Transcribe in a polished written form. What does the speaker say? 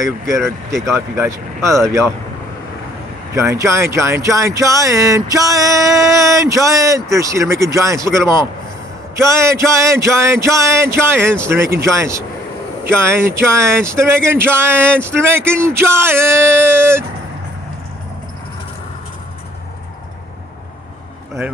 I gotta take off, you guys. I love y'all. Giant, giant, giant, giant, giant, giant, giant. They're making giants. Look at them all. Giant, giant, giant, giant, giants. They're making giants. Giant, giants. They're making giants. They're making giants. All right,